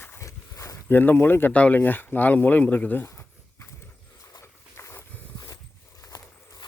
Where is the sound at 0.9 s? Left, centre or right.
Left.